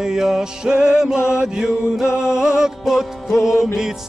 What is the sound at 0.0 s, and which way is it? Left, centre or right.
Music, centre.